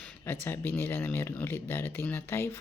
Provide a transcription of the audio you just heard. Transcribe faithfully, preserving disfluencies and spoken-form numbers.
At sabi nila na meron ulit darating na typhoon.